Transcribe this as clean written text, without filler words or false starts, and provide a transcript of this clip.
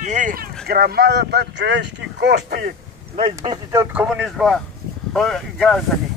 И грамадата човешки кости на избитите от комунизма граждани.